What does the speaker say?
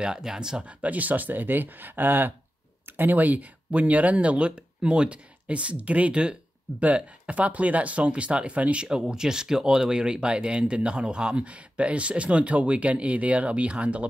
The answer, but I just sussed it today. Anyway, when you're in the loop mode, it's greyed out, but if I play that song from start to finish, it will just go all the way right back to the end and nothing will happen. But it's not until we get into there, a wee handle.